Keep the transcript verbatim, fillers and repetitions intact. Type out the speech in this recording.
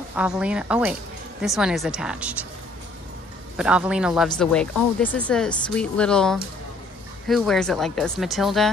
Avelina. Oh wait, this one is attached. But Avelina loves the wig. Oh, this is a sweet little, who wears it like this? Matilda?